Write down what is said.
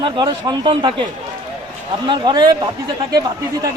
আপনার ঘরে সন্তান থাকে, আপনার ঘরে ভাতিজা থাকে, ভাতিজি থাকে।